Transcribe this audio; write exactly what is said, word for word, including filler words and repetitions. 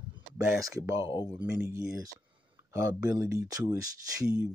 basketball over many years. Her ability to achieve